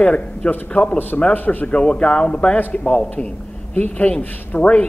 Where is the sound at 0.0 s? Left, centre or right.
Left.